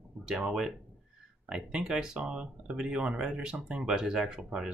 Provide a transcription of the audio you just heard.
demo it. I think I saw a video on Reddit or something, but his actual project